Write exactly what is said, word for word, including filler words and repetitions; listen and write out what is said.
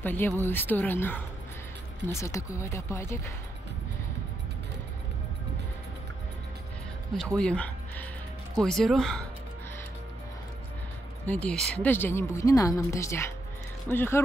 По левую сторону у нас вот такой водопадик. Мы ходим к озеру. Надеюсь, дождя не будет. Не надо нам дождя. Мы же хорошие.